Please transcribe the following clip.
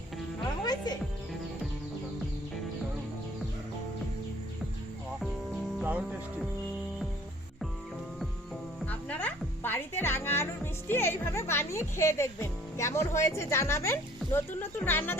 নরম হয়েছে? দারুণ টেস্টি। আপনারা বাড়িতে রাঙা আলুর মিষ্টি এইভাবে বানিয়ে খেয়ে দেখবেন, কেমন হয়েছে জানাবেন। নতুন নতুন রান্না।